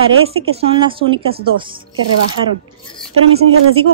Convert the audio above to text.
Parece que son las únicas dos que rebajaron. Pero mis amigas, les digo,